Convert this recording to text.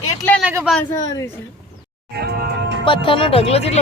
એટલે ને કે પાછા છે પથ્થરનો ઢગલો કેટલો.